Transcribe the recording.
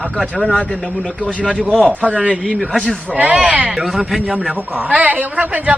아까 전화할 때 너무 늦게 오셔가지고 사장님 이미 가셨어. 네. 영상 편지 한번 해볼까? 네, 영상 편지.